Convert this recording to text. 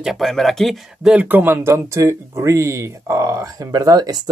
Ya pueden ver aquí, del comandante Gree. En verdad está